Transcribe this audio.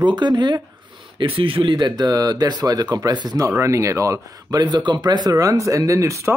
Broken here, it's usually that that's why the compressor is not running at all. But if the compressor runs and then it stops,